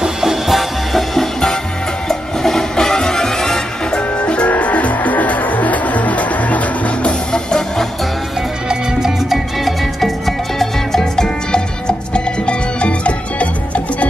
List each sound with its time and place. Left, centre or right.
0.0 s music: centre
2.0 s music: centre
4.2 s music: left
8.6 s music: centre
9.7 s music: centre
12.1 s music: left